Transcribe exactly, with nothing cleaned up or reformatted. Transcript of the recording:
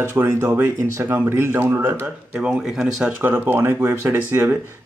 Search করে নিতে হবে Instagram reel downloader, এবং এখানে সার্চ করার পর অনেক ওয়েবসাইট এসে যাবে।